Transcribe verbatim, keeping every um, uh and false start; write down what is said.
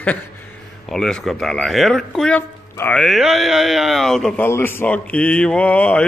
Olisiko täällä herkkuja? Ai ai ai ai, autotallissa on kivaa. Ai.